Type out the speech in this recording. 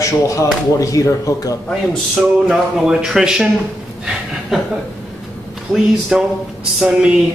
Actual hot water heater hookup. I am so not an electrician. Please don't send me